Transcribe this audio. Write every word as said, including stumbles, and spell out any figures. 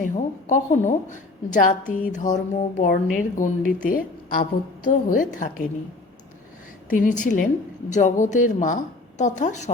কখনো জাতি, ধর্ম, বর্ণের গণ্ডিতে আবদ্ধ হয়ে থাকেনি। তিনি ছিলেন জগতের মা তথা।